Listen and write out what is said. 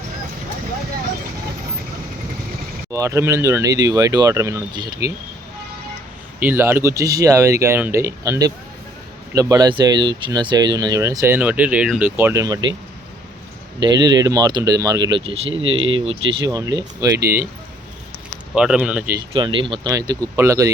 Water melon చూడండి, ఇది white water melon వచ్చేసరికి ఈ లాడుకు వచ్చేసి 55 కాయలు ఉంటాయి. అంటే ఇట్లా బడా సైజు, చిన్న సైజు ఉన్నది చూడండి. సైజుని బట్టి రేట్ ఉంటుంది, క్వాలిటీని బట్టి డైలీ రేటు మారుతుంటుంది మార్కెట్లో వచ్చేసి. ఇది వచ్చేసి ఓన్లీ వైట్. ఇది వాటర్ మిలన్ వచ్చేసి చూడండి, మొత్తం అయితే కుప్పల్లాగా.